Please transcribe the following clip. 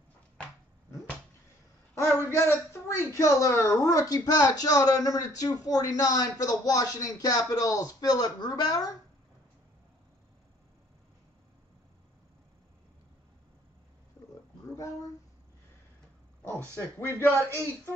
All right, we've got a three-color rookie patch auto number to 249 for the Washington Capitals, Philipp Grubauer. Philipp Grubauer. Oh, sick. We've got a